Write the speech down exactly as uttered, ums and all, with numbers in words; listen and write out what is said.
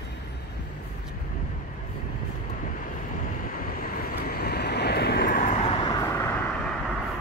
(no speech)